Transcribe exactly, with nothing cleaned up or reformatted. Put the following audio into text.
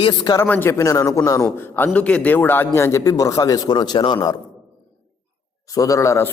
శ్రేయస్కరం అని చెప్పి నేను అనుకున్నాను, అందుకే దేవుడు ఆజ్ఞ అని చెప్పి బుర్ఖా వేసుకొని వచ్చాను అన్నారు. సోదరులారా.